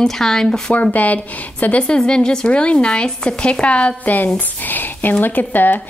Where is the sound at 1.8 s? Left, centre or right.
Centre.